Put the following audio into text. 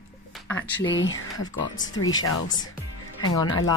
Actually, I've got 3 shelves. Hang on, I lied.